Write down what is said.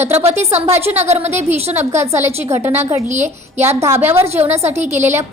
छत्रपती संभाजीनगरमध्ये भीषण अपघात झाल्याची घटना घडली आहे. या धाब्यावर जेवणासाठी गेलेल्या